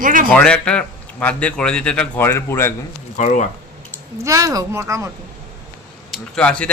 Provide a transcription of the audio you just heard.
ঘরে একটা ভাত দিয়ে করে দিতে, এটা ঘরের পুরো একদম ঘরোয়া। যাই হোক, মোটামুটি। 180।